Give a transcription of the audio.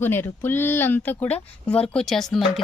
కొనేరు. Full అంతా కూడా work వచ్చేస్తుంది మనకి.